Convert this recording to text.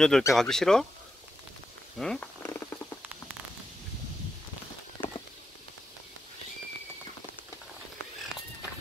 배 가기 싫어? 응?